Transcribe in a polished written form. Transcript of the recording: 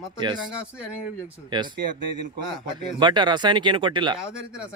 ಮತ್ತೊಂದು ನೀರು ಹಂಗ ಹಾಕ್ಸುದು, ಎಣ್ಣೆ ಜಗ್ಸುದು. ಪ್ರತಿ 15 ದಿನಕ್ಕೊಮ್ಮೆ. ಬಟ್ ರಾಸಾಯನಿಕ ಏನು ಕೊಟ್ಟಿಲ್ಲ? ಯಾವುದೇ ರೀತಿ.